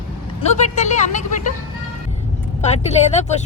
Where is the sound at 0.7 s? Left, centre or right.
Centre.